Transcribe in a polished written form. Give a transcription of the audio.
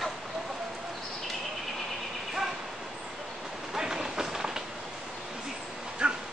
Easy.